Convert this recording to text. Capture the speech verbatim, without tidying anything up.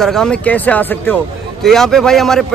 दरगाह में कैसे आ सकते हो। तो यहाँ पे भाई हमारे।